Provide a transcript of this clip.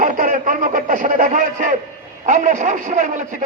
সরকারের কর্মকর্তার সাথে দেখা হয়েছে। আমরা সবসময় বলেছি।